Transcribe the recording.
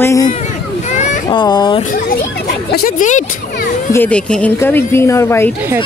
हैं। और अच्छा वेट, ये देखें इनका भी ग्रीन और वाइट है।